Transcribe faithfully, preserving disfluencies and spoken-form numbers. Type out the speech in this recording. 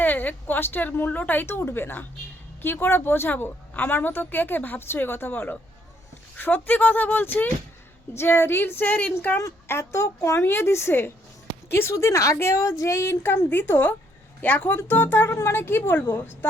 কষ্টের মূল্যটাই তো উঠবে না। কি করে বোঝাবো? আমার মতো কে কে ভাবছো এ কথা বলো? সত্যি কথা বলছি যে রিলসের ইনকাম এত কমিয়ে দিছে, কিছুদিন আগেও যে ইনকাম দিত, এখন তো তার মানে কি বলবো।